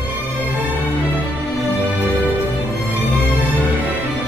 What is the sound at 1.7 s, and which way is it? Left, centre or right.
Music, right.